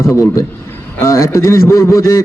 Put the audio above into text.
বলবে। একটা জিনিস বলবো যে।